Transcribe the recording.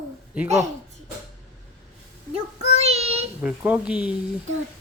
이거. 물고기. 물고기.